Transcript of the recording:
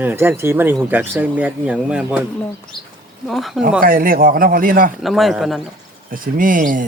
แทนที่มันสิฮู้จักใส่แมสอิหยังมาบ่ บ่ มันบ่ เอาใกล้เลขออกเนาะพอลี่เนาะ น้ำไม้ปานนั้นดอก ก็สิมี